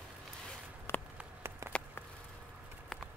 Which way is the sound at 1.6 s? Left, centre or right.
Right.